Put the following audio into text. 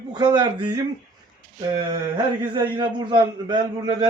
Bu kadar diyeyim. Herkese yine buradan Melbourne'de.